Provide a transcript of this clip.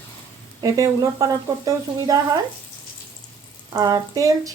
এতে উলট পালট করতেও সুবিধা হয় আর তেল।